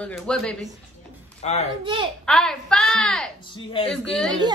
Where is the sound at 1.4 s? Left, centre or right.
Centre.